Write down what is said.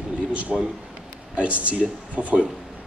Lebensräumen als Ziel verfolgen.